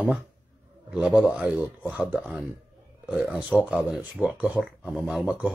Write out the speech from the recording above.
Ama labada aayadood oo hadda aan soo qaadanay usbuuc ka hor ama maalmo ka hor.